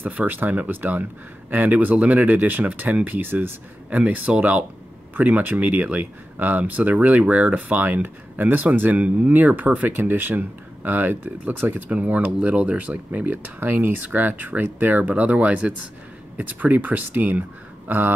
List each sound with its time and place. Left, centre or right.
0.0 s speech: right